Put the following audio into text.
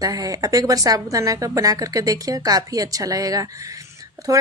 है। आप एक बार साबूदाना का बना करके देखिए, काफ़ी अच्छा लगेगा। थोड़ा।